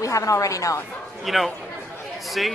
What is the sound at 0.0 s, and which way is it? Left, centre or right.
Speech, left.